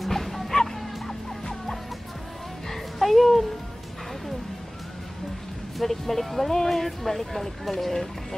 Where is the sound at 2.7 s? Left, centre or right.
Centre.